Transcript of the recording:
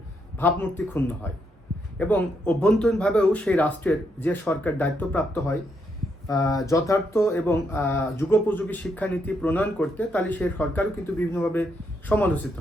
ভাবমূর্তি ক্ষুণ্ণ হয় এবং অভ্যন্তরীণভাবেও সেই রাষ্ট্রের যে সরকার দায়িত্বপ্রাপ্ত হয় যথার্থ এবং যুগোপযোগী শিক্ষানীতি প্রণয়ন করতে, তাহলে সেই সরকারও কিন্তু বিভিন্নভাবে সমালোচিত।